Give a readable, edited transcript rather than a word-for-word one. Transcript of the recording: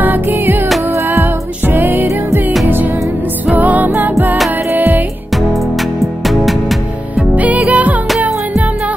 Knocking you out, trading visions for my body. Bigger hunger when I'm not.